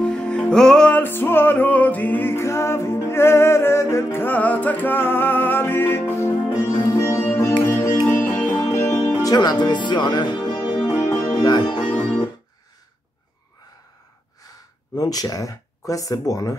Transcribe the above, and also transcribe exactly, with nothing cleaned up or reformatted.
Oh, al suono di Cavaliere del Katakali. C'è un'altra versione? Dai. Non c'è? Questa è buona?